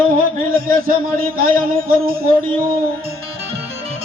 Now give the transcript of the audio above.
ભીલ કે છે મારી કાયાનું કરું કોડિયું.